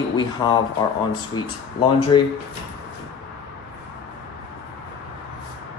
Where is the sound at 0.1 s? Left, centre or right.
Centre.